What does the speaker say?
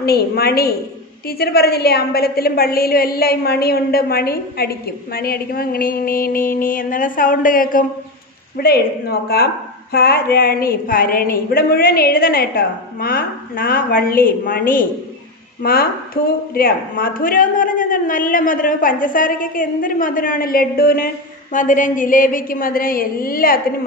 മണി. Teacher പറഞ്ഞില്ലേ അമ്പലത്തിലും പള്ളിയിലും എല്ലാം ഈ മണിയുണ്ട്. മണി അടിക്കും. മണി അടിക്കുമ്പോൾ ഇണി ഇണി ഇണി ഇണി എന്നുള്ള സൗണ്ട് കേൾക്കും. ഇവിടെ എഴുതി നോക്കാം. ഭരണി, ഭരണി. ഇവിടെ മുഴുവൻ എഴുതണം കേട്ടോ. മ ണ വള്ളി, മണി. മധുരം, മധുരം എന്ന് പറഞ്ഞാൽ നല്ല മധുരം. പഞ്ചസാരയ്ക്കൊക്കെ എന്തൊരു മധുരമാണ്. ലഡുവിന് മധുരം, ജിലേബിക്ക് മധുരം, എല്ലാത്തിനും.